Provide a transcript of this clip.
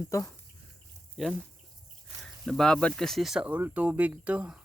To. Yan. Nababad kasi sa tubig to.